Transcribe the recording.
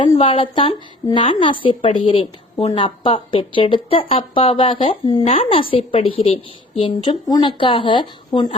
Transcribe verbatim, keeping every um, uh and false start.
வாழத்தான் நான் ஆசைப்படுகிறேன். உன் அப்பா பெற்றெடுத்த அப்பாவாக நான் ஆசைப்படுகிறேன். என்றும் உனக்காக உன்.